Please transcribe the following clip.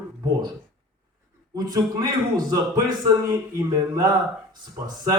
Божу. У цю книгу записані імена спасенних.